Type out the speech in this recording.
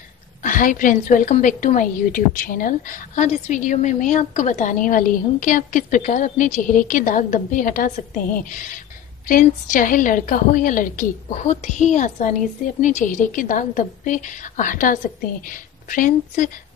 Hi friends, welcome back to my YouTube channel. आज इस video में मैं आपको बताने वाली हूँ कि आप किस प्रकार अपने चेहरे के दाग धब्बे हटा सकते हैं। फ्रेंड्स, चाहे लड़का हो या लड़की, बहुत ही आसानी से अपने चेहरे के दाग धब्बे हटा सकते हैं। फ्रेंड्स,